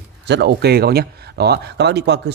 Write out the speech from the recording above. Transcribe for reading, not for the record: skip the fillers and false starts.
Rất là ok các bác nhé. Đó, các bác đi qua.